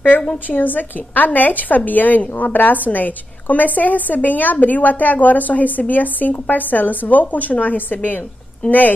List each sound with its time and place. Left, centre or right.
0.1 s a woman's voice: left